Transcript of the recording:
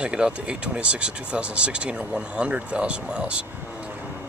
Take it out to 8/26 of 2016 or 100,000 miles.